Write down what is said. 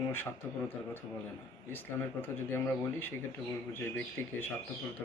স্বার্থপরতার কথা বলে না। ইসলামের কথা যদি আমরা বলি, সেক্ষেত্রে বলবো যে ব্যক্তিকে স্বার্থপরতার।